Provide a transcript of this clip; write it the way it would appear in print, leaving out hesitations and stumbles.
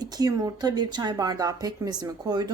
2 yumurta, 1 çay bardağı pekmezimi koydum.